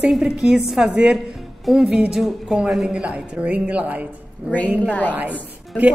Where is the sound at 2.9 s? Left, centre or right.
Right.